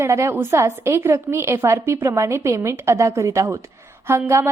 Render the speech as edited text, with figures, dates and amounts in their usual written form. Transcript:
येणाऱ्या ऊसास एक रकमी FRP प्रमाणे पेमेंट अदा करीत आहोत. हंगामा.